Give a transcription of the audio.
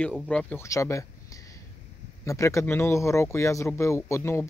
Обробки хоча б. Наприклад, минулого року я зробив одну.